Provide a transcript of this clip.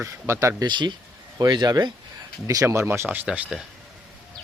বা তার বেশি হয়ে যাবে ডিসেম্বর মাস আসতে আসতে।